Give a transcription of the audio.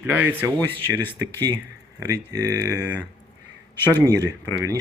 Чіпляються ось через такі шарніри, правильніше.